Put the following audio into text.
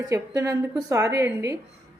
చెప్తున్నందుకు sorry అండి.